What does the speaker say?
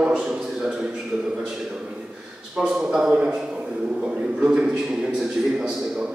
Bolszewicy zaczęli przygotować się do wojny z Polską. Ta wojna, przypomnę, wybuchła w lutym 1919.